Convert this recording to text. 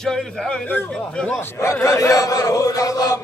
شايل عينك. ركل يا مرهون عظام.